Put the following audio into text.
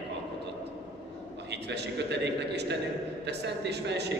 Alkotott. A hitvesi köteléknek Istenünk, te szent és fenséges.